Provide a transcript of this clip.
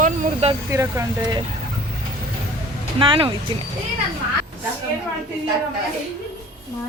Phone ಮುರಿದಾಗ್ತೀರ ಕಣ್ರಿ. ನಾನು ಹೋಯ್ತೀನಿ.